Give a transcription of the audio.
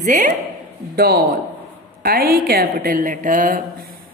A doll. I capital letter.